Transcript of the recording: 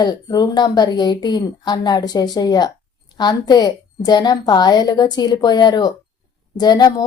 Room number 18 అన్నాడు శేషయ్య. అంతే, జనం పాయలుగా చీలిపోయారు. జనము.